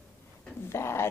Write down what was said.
That.